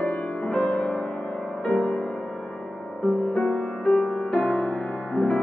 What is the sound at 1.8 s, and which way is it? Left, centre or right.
Music, left.